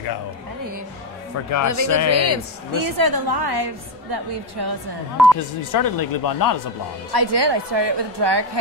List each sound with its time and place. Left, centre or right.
1.5 s speech: left
2.0 s a man's voice: right
2.7 s a woman's voice: right
5.2 s speech: centre
5.6 s speech: left
7.1 s a woman's voice: right